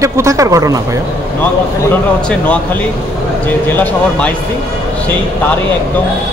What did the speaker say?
এটা কোথাকার ঘটনা ভাইয়া? ঘটনাটা হচ্ছে নোয়াখালী যে জেলা শহর মাইজদী, সেই তারই একদম।